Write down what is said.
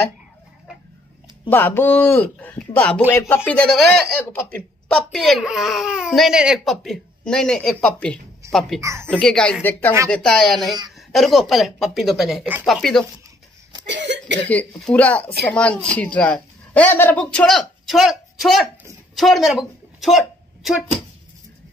बाबू बाबू एक पप्पी दे दो, एक पप्पी पप्पी एक, नहीं नहीं एक पप्पी, नहीं नहीं एक पप्पी पप्पी। रुकिए गाइस देखता हूँ देता है या नहीं। रुको पहले पप्पी दो, पहले एक पप्पी दो। देखिए पूरा सामान छीट रहा है। ए मेरा बुक छोड़ो, छोड़ छोड़ छोड़ मेरा बुक, छोड़ छोड़।